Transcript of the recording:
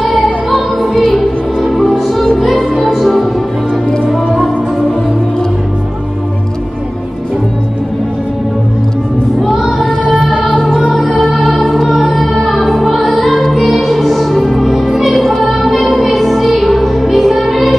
Envie, quand je rêve, mais voilà que nuit. Voilà, voilà, voilà, voilà qui je suis. Mais voilà mes messie, mes.